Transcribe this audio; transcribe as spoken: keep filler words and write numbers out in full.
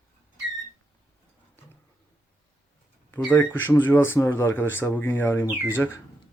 Buradaki kuşumuz yuvasını ördü arkadaşlar. Bugün yarın yumurtlayacak.